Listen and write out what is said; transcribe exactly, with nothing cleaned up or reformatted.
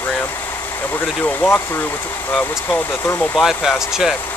And we're gonna do a walkthrough with uh, what's called the thermal bypass check.